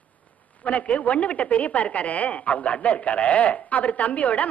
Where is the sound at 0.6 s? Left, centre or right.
Left.